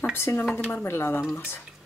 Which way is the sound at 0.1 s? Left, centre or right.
Left.